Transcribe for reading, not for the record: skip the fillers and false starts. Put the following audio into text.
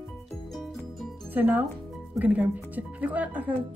So now we're going to go to, have you got like a